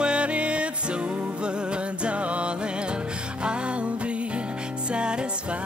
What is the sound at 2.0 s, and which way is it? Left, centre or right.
Music, right.